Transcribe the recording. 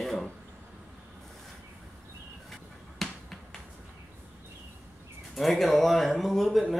Down. I ain't gonna lie, I'm a little bit nervous.